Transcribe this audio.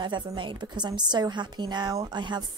I've ever made because I'm so happy now. I have